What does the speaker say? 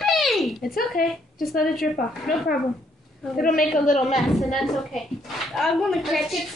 It's okay. Just let it drip off. No problem. It'll make a little mess, and that's okay. I'm gonna catch it.